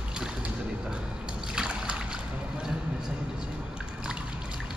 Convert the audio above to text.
Dito, dito, dito. Dyan sa'yo, dyan sa'yo.